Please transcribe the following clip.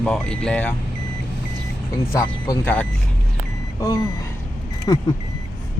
เบาะอีกแล้ว เพิ่งสับเพิ่งกัก โอ้